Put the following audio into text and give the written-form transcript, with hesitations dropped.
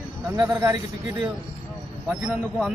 గంగాధర్ గారికి టికెట్ వచ్చినందుకు.